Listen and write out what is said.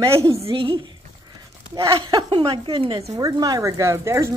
Maizie. Oh my goodness, where'd Myra go? There's